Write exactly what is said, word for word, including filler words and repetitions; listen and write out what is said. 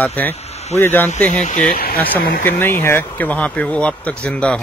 हैं वो ये जानते हैं कि ऐसा मुमकिन नहीं है कि वहाँ पे वो अब तक ज़िंदा।